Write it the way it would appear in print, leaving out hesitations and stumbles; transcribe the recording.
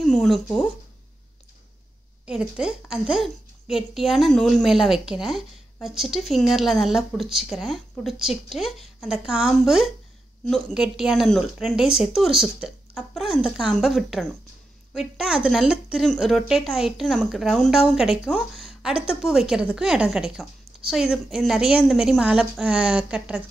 3 பூ எடுத்து அந்த கெட்டியான நூல் மேலே வைக்கிறேன். வச்சுட்டு ஃபிங்கரில் நல்லா பிடிச்சிக்கிறேன். பிடிச்சிக்கிட்டு அந்த காம்பு கெட்டியான நூல் ரெண்டையும் சேர்த்து ஒரு சுற்று, அப்புறம் அந்த காம்பை விட்டுறணும். விட்டால் அது நல்லா ரொட்டேட் ஆகிட்டு நமக்கு ரவுண்டாகவும் கிடைக்கும், அடுத்த பூ வைக்கிறதுக்கும் இடம் கிடைக்கும். ஸோ இது நிறைய இந்தமாரி மாலை கட்டுறதுக்கு.